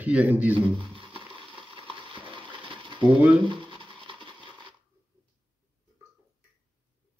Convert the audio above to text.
Hier in diesem Bowl.